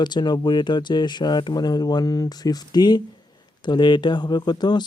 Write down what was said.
হচ্ছে 90, এটা হচ্ছে 60, মানে হচ্ছে 150। তাহলে এটা হবে কত?